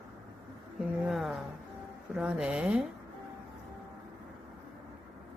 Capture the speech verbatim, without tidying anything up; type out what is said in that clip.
비누야, 불안해.